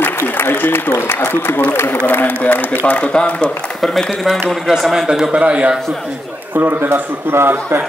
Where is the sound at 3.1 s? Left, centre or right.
Left.